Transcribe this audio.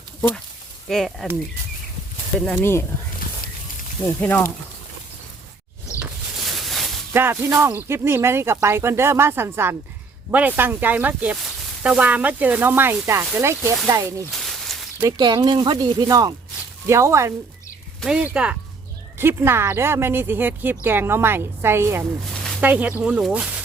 โอ้ยแกะอัน เป็นอันนี้ นี่พี่น้อง จ้าพี่น้องคลิปนี้แม่นี่ก็ไปก่อนเด้อมาสั่นๆบ่ได้ตั้งใจมาเก็บ แต่ว่ามาเจอหน่อไม้จ้ะก็เลยเก็บได้นี่ ได้แกงหนึ่งพอดีพี่น้อง เดี๋ยวอัน แม่นี่ก็ คลิปหน้าเด้อแม่นี่สิเฮ็ดคลิปแกงหน่อไม้ใส่เห็ดหูหนู